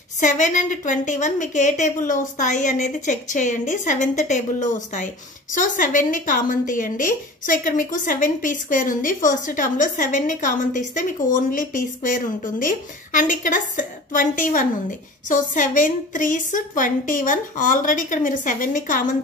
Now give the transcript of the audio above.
7 and 21 మీకు ఏ టేబుల్లో వస్తాయి అనేది చెక్ చేయండి. సెవెంత్ టేబుల్లో వస్తాయి. సో 7ని కామన్ తీయండి. సో ఇక్కడ మీకు 7p square ఉంది. ఫస్ట్ టర్మ్లో 7ని కామన్ తీస్తే మీకు only P square ఉంటుంది. అండ్ ఇక్కడ 21 ఉంది. So 7 threes 21. Already ఇక్కడ మీరు 7ని కామన్